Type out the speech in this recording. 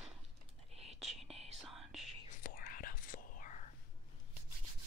Ichi, ni, san, shi, 4 out of 4.